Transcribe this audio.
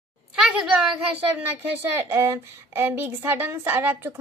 Herkese merhaba arkadaşlar. Ben arkadaşlar bilgisayardan nasıl Arapça